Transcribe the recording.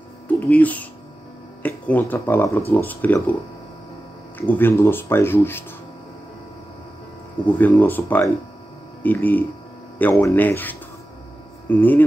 Tudo isso é contra a palavra do nosso Criador. O governo do nosso Pai é justo. O governo do nosso Pai, ele é honesto. Nele